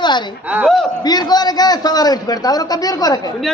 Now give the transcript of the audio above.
వారి బీరు కొరకే సోమవారం ఇచ్చి పెడతావు, ఒక బీరు కొరకే.